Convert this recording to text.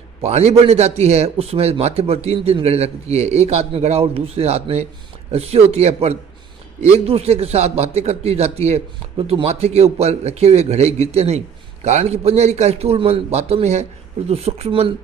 पानी भरने जाती है उस समय माथे पर 3-3 घड़े रखती है। एक हाथ में घड़ा और दूसरे हाथ में रस्सी होती है, पर एक दूसरे के साथ बातें करती जाती है, परंतु माथे के ऊपर रखे हुए घड़े गिरते नहीं। कारण कि पनियारी का स्थूल मन बातों में है, परंतु सूक्ष्म मन।